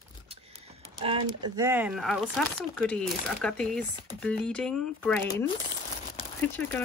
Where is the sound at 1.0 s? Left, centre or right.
Centre.